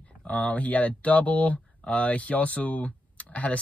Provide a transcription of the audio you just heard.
He had a double. He also had a